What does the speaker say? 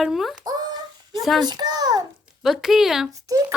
Mı? Sen Yapışkan. Bakayım.